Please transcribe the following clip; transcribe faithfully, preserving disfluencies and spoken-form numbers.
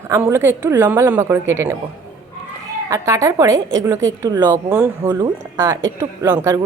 আমগুলোকে একটু লম্বা লম্বা করে কেটে নেব। আর কাটার পরে এগুলোকে একটু লবণ, হলুদ আর একটু লঙ্কার গুঁড়ো।